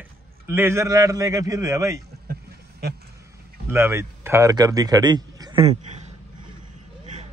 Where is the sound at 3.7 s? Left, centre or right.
Centre.